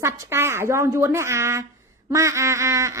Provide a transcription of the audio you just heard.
សត្វឆ្កែអាយ៉ងយួននេះអាម៉ាអាអា។